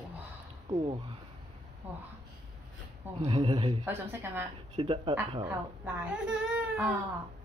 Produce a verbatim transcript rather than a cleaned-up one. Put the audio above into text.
哇！哇！哇！佢仲識咁樣識得呃頭。頭拉啊！